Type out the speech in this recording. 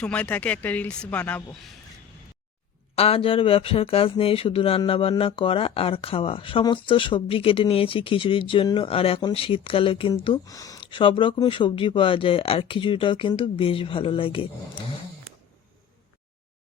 সময় থাকে একটা রিলস বানাবো। আজ আর ব্যবসার কাজ নেই, শুধু রান্না বান্না করা আর খাওয়া। সমস্ত সবজি কেটে নিয়েছি খিচুড়ির জন্য। আর এখন শীতকালে কিন্তু সব রকমই সবজি পাওয়া যায়, আর খিচুড়িটাও কিন্তু বেশ ভালো লাগে।